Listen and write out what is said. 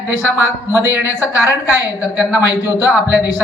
देशामध्ये येण्याचं कारण काय आहे? तर त्यांना माहिती होतं आपल्या देशात.